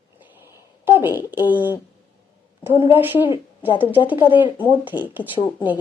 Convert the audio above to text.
তবে এই ধনুরাশির জাতক জাতিকাদের মধ্যে কিছু।